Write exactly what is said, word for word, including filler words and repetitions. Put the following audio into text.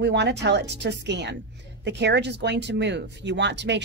We want to tell it to scan. The carriage is going to move. You want to make